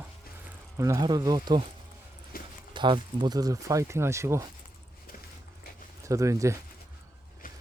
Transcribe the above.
오늘 하루도 또 다 모두들 파이팅 하시고 저도 이제.